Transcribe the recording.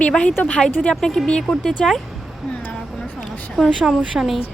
বিবাহিত ভাই যদি আপনাকে বিয়ে করতে চায়? আমার কোনো সমস্যা কোনো সমস্যা নেই।